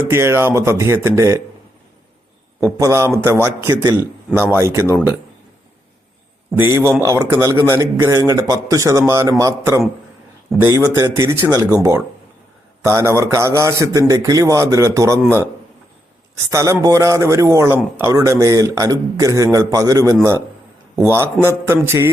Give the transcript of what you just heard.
27-ാമത്തെ അധ്യായത്തിന്റെ 30-ാമത്തെ വാക്യത്തിൽ നാം വായിക്കുന്നുണ്ട്. ദൈവം അവർക്ക് നൽകുന്ന അനുഗ്രഹങ്ങളുടെ 10% മാത്രം ദൈവത്തിന് തിരിച്ചു നൽകുമ്പോൾ താൻ അവർക്ക് ആകാശത്തിന്റെ കിളിവാതിലുകൾ തുറന്ന് സ്ഥലം പോരാതെ വരുവോളം അവരുടെ മേൽ അനുഗ്രഹങ്ങൾ പകരുമെന്ന് വാഗ്ദത്തം.